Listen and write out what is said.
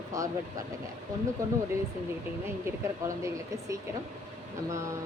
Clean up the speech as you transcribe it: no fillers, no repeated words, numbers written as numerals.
Forward பண்ணுங்கள். ஒன்றுக்கு ஒன்று உதவி செஞ்சுக்கிட்டிங்கன்னா இங்கே இருக்கிற குழந்தைகளுக்கு சீக்கிரம் நம்ம.